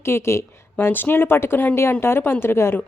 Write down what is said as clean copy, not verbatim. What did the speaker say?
కేకే. మంచినీళ్ళు పట్టుకురండి అంటారు పంతులు గారు.